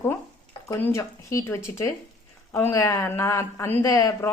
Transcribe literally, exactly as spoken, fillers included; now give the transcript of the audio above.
கொஞ்சம் ஹீட் வச்சுட்டு அவங்க நான் அந்த.